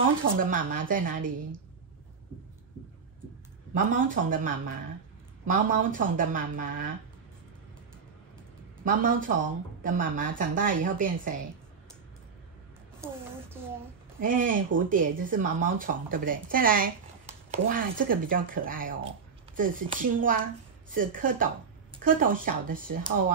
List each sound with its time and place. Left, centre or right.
0.2 s speech: right
3.7 s speech: right
8.8 s speech: right
13.0 s a sound: centre
14.2 s speech: right